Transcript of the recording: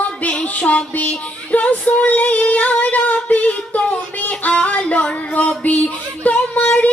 হবে সবই। রসুল আরবি তুমি আলোর রবি, তোমার।